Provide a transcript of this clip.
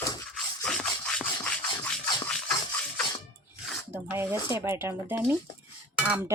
একদম হয়ে গেছে। এবার এটার মধ্যে আমি আমটা।